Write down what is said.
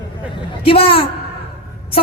किंवा.